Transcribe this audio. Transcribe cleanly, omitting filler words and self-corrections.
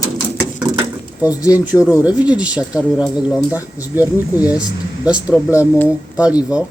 Po zdjęciu rury, widzieliście, jak ta rura wygląda. W zbiorniku jest bez problemu paliwo.